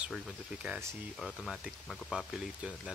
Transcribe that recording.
Password mo to Ficasi, automatic magpa-populate yun at.